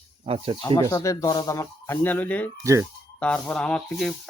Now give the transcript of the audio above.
আমার আচ্ছা, ঠিক আছে। সাথে দরদ আমার ফাইনাল হইলে জি। তারপর আমার থেকে।